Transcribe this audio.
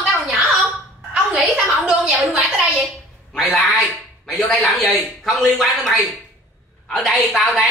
Tao còn nhỏ không? Ông nghĩ sao mà ông đưa ông già bệnh hoạn tới đây vậy? Mày là ai? Mày vô đây làm gì? Không liên quan tới mày. Ở đây tao đang.